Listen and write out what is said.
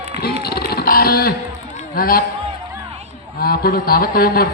ทิ้งไป นะครับ ผู้รักษาประตูหมด